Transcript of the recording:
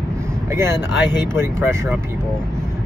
Again, I hate putting pressure on people.